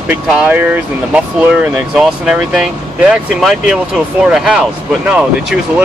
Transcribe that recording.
big tires and the muffler and the exhaust and everything, they actually might be able to afford a house, but no, they choose to live.